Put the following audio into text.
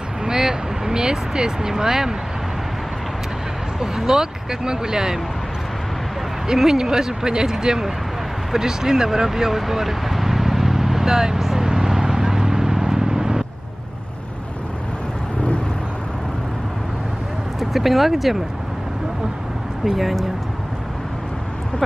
Мы вместе снимаем влог, как мы гуляем. И мы не можем понять, где мы. Пришли на Воробьевы горы. Пытаемся. Так ты поняла, где мы? Я нет.